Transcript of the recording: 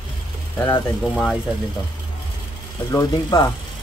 Tignan natin kung maayos natin to. Nag-loading pa.